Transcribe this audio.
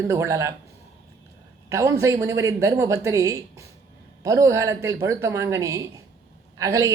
கொள்ளலாம். தவம் செய் முனிவரின் தர்ம பத்தினி பருவகாலத்தில் பழுத்த மாங்கனி அகலிகை.